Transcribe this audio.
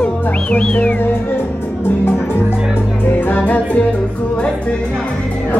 La fuente de que dan al cielo su vestido.